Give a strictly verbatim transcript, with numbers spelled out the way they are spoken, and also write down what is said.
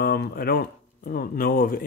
Um, I don't, I don't know of